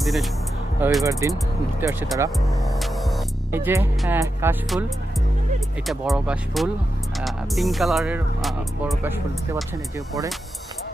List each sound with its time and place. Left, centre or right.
0.0 s speech: centre
5.9 s speech: centre